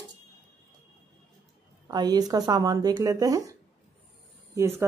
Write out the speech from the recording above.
आइए इसका सामान देख लेते हैं। ये इसका